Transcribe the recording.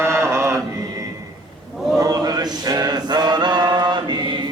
Nami, módl się za nami.